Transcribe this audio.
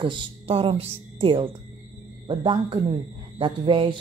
Storm stilt. We danken u dat wij